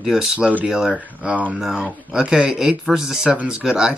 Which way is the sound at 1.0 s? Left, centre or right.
Right.